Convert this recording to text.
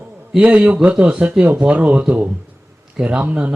એ યુગ હતો, સત્ય પોરો હતો કે રામના.